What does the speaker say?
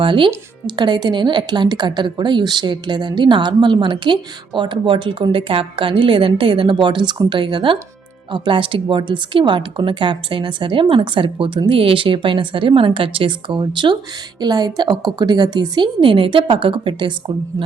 ఇక్కడైతే నేను ఎట్లాంటి కట్టర్ కూడా యూస్ చేయట్లేదండి. నార్మల్ మనకి వాటర్ బాటిల్కి ఉండే క్యాప్ కానీ, లేదంటే ఏదైనా బాటిల్స్కి ఉంటాయి కదా ప్లాస్టిక్ బాటిల్స్కి, వాటికి ఉన్న క్యాప్స్ అయినా సరే మనకు సరిపోతుంది. ఏ షేప్ అయినా సరే మనం కట్ చేసుకోవచ్చు. ఇలా అయితే ఒక్కొక్కటిగా తీసి నేనైతే పక్కకు పెట్టేసుకుంటున్నాను.